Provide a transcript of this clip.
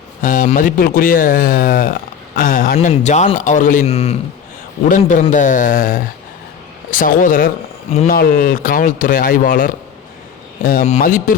மதிப்பிற்குரிய அண்ணன் ஜான் அவர்களின் உடன் பிறந்த சகோதரர், முன்னாள் காவல்துறை ஆய்வாளர், மதிப்பிற்கு.